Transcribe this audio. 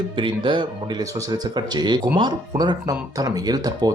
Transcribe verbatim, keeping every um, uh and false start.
பிரிந்த முன்னிலை சோசலிச கட்சி குமார் குணரட்னம் தலைமையில் தற்போது.